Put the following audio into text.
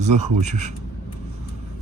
Захочеш.